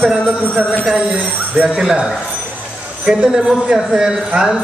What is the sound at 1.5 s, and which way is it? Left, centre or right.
Speech, right.